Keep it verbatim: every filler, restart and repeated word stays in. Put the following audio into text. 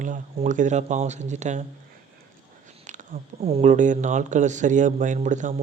உங்களுக்கு எதிராக பாவம் செஞ்சிட்டேன். உங்களுடைய நாட்களை சரியாக பயன்படுத்தாமல்.